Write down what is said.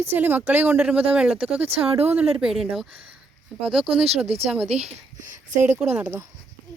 ചില മക്കളെ കൊണ്ടുവരുമ്പോൾ വെള്ളത്തൊക്കെ ചാടുമോ എന്നുള്ളൊരു പേടിയുണ്ടാവും. അപ്പോൾ അതൊക്കെ ഒന്ന് ശ്രദ്ധിച്ചാൽ മതി. സൈഡിൽ കൂടെ നടന്നോ.